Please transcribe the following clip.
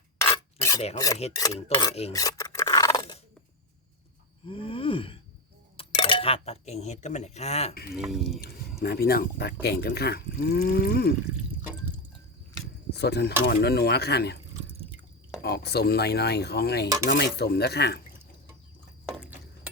น้ำปลาแดกเขาก็เฮ็ดเองต้มเอง ไปค่ะตักแกงเห็ดก็ไม่ได้ค่ะ นี่ มาพี่น้องตักแกงกันค่ะ สดหอนๆนัวๆค่ะเนี่ย ออกสมหน่อยๆของไอ้หน้องไม่สมแล้วค่ะ